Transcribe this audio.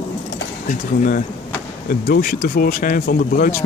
Komt er een doosje tevoorschijn van de bruidsmeid.